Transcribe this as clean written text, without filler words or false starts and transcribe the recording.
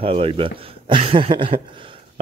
I like that.